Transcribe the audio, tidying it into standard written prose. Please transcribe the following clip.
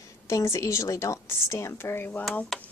Things that usually don't stamp very well.